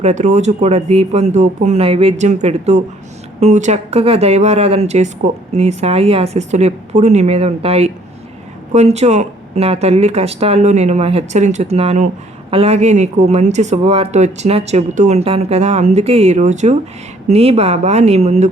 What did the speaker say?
ప్రతిరోజు కూడా దీపం, ధూపం, నైవేద్యం పెడుతూ నువ్వు చక్కగా దైవారాధన చేసుకో. నీ సాయి ఆశీస్సులు ఎప్పుడూ నీ మీద ఉంటాయి. కొంచెం నా తల్లి కష్టాల్లో నేను హెచ్చరించుతున్నాను. అలాగే నీకు మంచి శుభవార్త వచ్చినా చెబుతూ ఉంటాను కదా. అందుకే ఈరోజు నీ బాబా నీ ముందుకు.